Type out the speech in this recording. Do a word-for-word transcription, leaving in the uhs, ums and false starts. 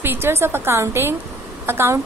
Features of accounting. Accounting.